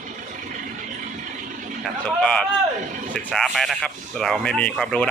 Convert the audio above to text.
การสุกก็ ศึกษาไปนะครับ เราไม่มีความรู้